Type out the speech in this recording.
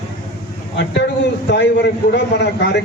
అట్టడుగు స్థాయి వరకు కూడా మన కార్య.